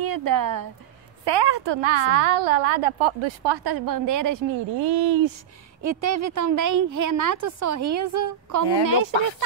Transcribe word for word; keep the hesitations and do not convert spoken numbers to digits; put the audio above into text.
Certo? Na Sim. ala lá da, dos Porta-Bandeiras Mirins. E teve também Renato Sorriso como É, mestre.